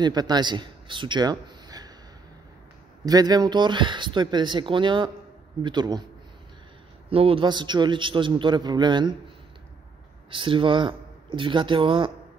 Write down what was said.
15 в случая. 2.2 мотор, 150 коня, битурбо. Много от вас са чували, че този мотор е проблемен. Срива двигателя.